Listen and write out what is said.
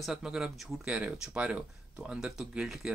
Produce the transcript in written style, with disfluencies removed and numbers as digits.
साथ में अगर आप झूठ कह रहे हो, छुपा रहे हो, तो अंदर तो गिल्ट के।